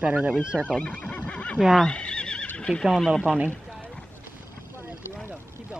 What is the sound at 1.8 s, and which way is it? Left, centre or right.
Neigh, left.